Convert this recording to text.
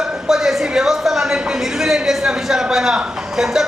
కుప్పజేసి వ్యవస్థలన్నింటినీ నిర్వీర్యం చేసిన విషయాలపైన చర్చ.